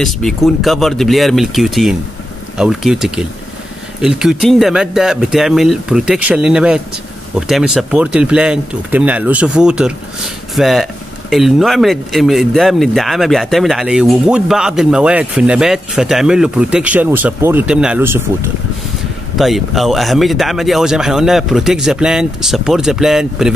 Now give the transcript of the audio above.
بيكون covered ب layer من ال cutin أو ال cuticle. ال cutin ده مادة بتعمل protection للنبات وبتعمل support لل plant وبتمنع ال loss of water. فالنوع ده من الدعامه بيعتمد على إيه؟ وجود بعض المواد في النبات فتعمل له protection و support وتمنع ال loss of water. طيب، أو أهمية الدعامه دي اهو زي ما إحنا قلنا، protect the plant، support the plant.